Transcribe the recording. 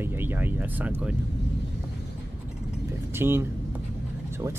That's not good. 15. So what's